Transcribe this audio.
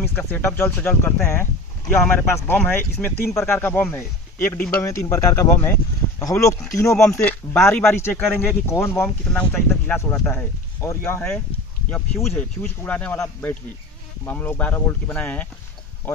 इसका सेटअप जल्द से जल्द करते हैं। यह हमारे पास बम है, इसमें 3 प्रकार का बम है, एक डिब्बे में 3 प्रकार का बम है। तो हम लोग तीनों बम से बारी बारी चेक करेंगे कि कौन बम कितना ऊंचाई तक गिलास उड़ाता है। और यह फ्यूज है, फ्यूज को उड़ाने वाला बैटरी हम लोग 12 वोल्ट की बनाए हैं। और।